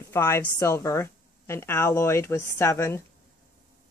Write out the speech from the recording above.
5 silver and alloyed with 7.